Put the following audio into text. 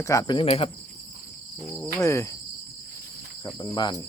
ากาศเป็นยังไงครับ โอ้ย ครับบ้านๆ